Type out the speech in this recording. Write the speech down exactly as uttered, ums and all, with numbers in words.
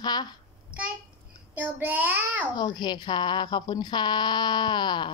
คะ ก็ จบแล้ว โอเคค่ะ ขอบคุณค่ะ